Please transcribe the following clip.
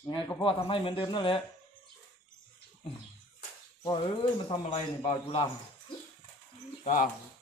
ยังไงก็พ่อทำให้เหมือนเดิมนั่นแหละ พ่อเอ้ยมันทำอะไรเนี่ยบ่าวจุฬา จ้า